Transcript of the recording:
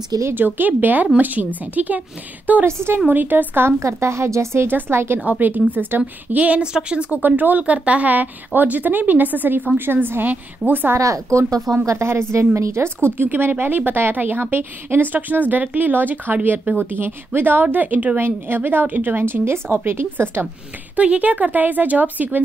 के लिए जो कि बेयर मशीन्स हैं, ठीक है। तो रेसिडेंट मॉनिटर्स काम करता है जैसे just like an operating system, ये इंस्ट्रक्शंस को कंट्रोल करता है और जितने भी नेसेसरी फंक्शंस हैं वो सारा कौन परफॉर्म करता है, रेजिडेंट मॉनिटर्स खुद, क्योंकि मैंने पहले ही बताया था यहाँ पे instructions directly logic hardware पे होती हैं without intervention this operating system। तो ये क्या करता है, is a job sequence।